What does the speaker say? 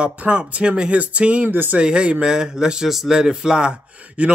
prompt him and his team to say, hey, man, let's just let it fly.